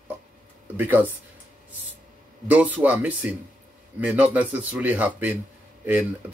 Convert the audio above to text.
Because those who are missing may not necessarily have been in